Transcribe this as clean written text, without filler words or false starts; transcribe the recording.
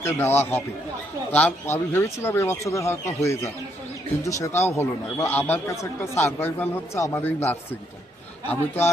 নেওয়া হবে। তার আমি ভেবেছিলাম এবছরে হয়তো হয়ে যাবে, কিন্তু সেটাও হলো না। এবার আমার কাছে একটা সার্ভাইভাল হচ্ছে আমার এই নার্সিংটা। আমি তো।